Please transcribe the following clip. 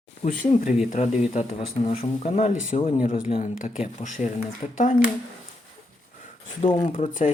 Усім привіт! Радий вітати вас на нашому каналі. Сьогодні розглянемо таке поширене питання в судовому процесі.